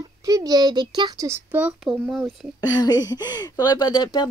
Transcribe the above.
Pub, il y avait des cartes sport pour moi aussi. Oui, faudrait pas perdre.